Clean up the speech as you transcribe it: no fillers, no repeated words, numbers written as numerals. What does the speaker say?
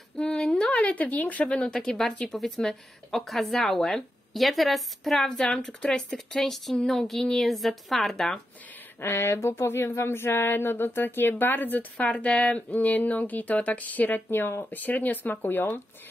No ale te większe będą takie bardziej, powiedzmy, okazałe. Ja teraz sprawdzam, czy któraś z tych części nogi nie jest za twarda, bo powiem Wam, że no takie bardzo twarde nogi to tak średnio, średnio smakują.